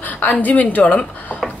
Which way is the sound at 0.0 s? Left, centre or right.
Left.